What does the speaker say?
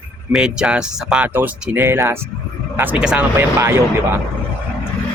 Medyas, sapatos, tsinelas. Tapos may kasama pa yung payong, di ba?